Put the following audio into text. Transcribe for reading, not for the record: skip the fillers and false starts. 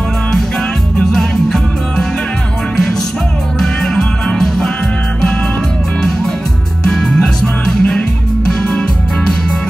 I got, 'cause I can cool 'em down when it's smoldering hot. I'm a fireball, and that's my name.